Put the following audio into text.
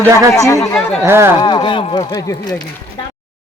দেখাচ্ছি। হ্যাঁ।